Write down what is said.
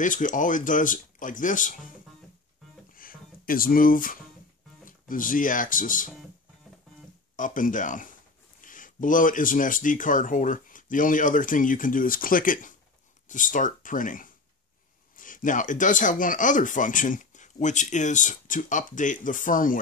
Basically, all it does like this is move the Z-axis up and down. Below it is an SD card holder. The only other thing you can do is click it to start printing. Now, it does have one other function, which is to update the firmware.